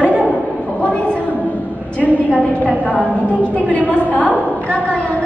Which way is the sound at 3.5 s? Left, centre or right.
Left.